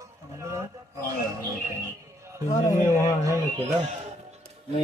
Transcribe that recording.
में वहाँ है ना अकेला।